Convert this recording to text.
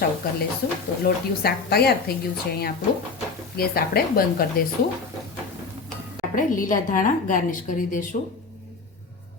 સર્વ કરી લઈશું. તો લોટિયું શાક તૈયાર થઈ ગયું છે. અહીંયા આપણું ગેસ આપણે બંધ કરી દઈશું. આપણે લીલા ધાણા ગાર્નિશ કરી દઈશું.